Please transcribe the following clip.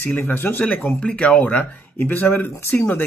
Si la inflación se le complica ahora y empieza a ver signos de